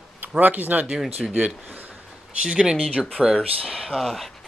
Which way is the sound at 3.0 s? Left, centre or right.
Centre.